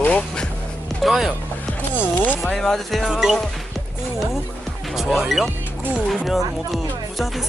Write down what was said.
좋아요 꾹 많이 와주세요. 구독 꾹, 좋아요 꾹. 면 모두 부자 되세요.